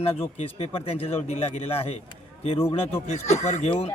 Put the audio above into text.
जो केस पेपर त्यांच्याजवळ दिला गेलेला आहे, ते रुग्ण तो केस पेपर घेऊन.